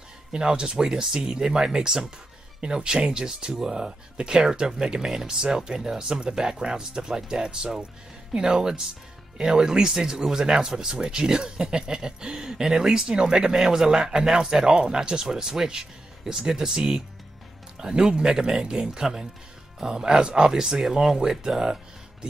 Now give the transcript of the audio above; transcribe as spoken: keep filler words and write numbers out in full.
You know, I'll just wait and see. They might make some, you know, changes to uh, the character of Mega Man himself and uh, some of the backgrounds and stuff like that. So, you know, it's, you know, at least it, it was announced for the Switch, you know. And at least, you know, Mega Man was announced at all, not just for the Switch. It's good to see a new Mega Man game coming, um, as obviously along with uh, the